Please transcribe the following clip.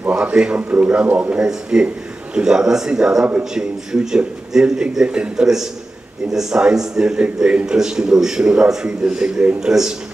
वहाँ पे हम programme organise किए तो ज़्यादा से ज़्यादा बच्चे in future they take the interest in the science, they take the interest in the oceanography, they take the interest.